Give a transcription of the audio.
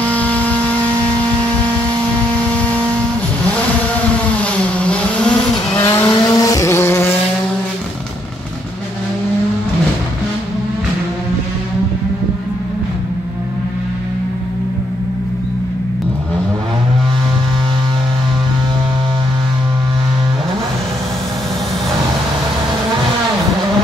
(no speech)